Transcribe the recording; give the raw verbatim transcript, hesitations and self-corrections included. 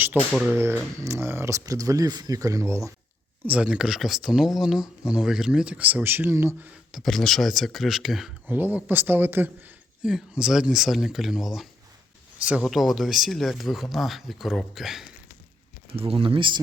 Штопори е, розпредвалів і колінвала. Задня кришка встановлена, на новий герметик, все ущільнено. Тепер лишається кришки головок поставити і задній сальник колінвала. Все готово до весілля, двигуна і коробки. Двигун на місці.